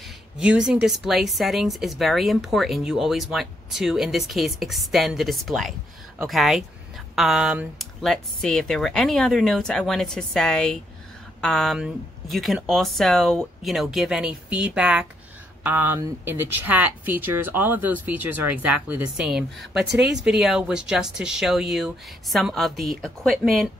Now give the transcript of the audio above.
Using display settings is very important. You always want to, in this case, extend the display, okay? Let's see if there were any other notes I wanted to say. You can also, you know, give any feedback in the chat features. All of those features are exactly the same. But today's video was just to show you some of the equipment.